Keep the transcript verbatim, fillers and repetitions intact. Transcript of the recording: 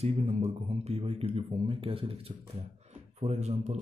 किसी भी नंबर को हम P by Q की फॉर्म में कैसे लिख सकते हैं। For example.